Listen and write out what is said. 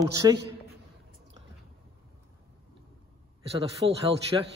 It's had a full health check.